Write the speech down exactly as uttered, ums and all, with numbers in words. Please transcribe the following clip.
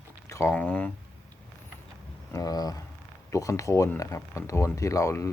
ของ เออ ตัว control นะครับ control ที่เรา